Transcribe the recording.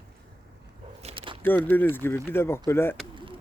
Gördüğünüz gibi bir de bak böyle.